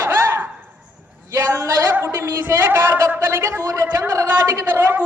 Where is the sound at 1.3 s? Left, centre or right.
Right.